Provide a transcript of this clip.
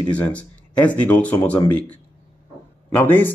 Citizens, as did also Mozambique. Nowadays,